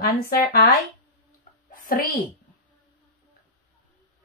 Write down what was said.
Answer ay 3.